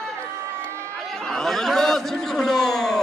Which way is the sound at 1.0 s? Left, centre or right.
Centre.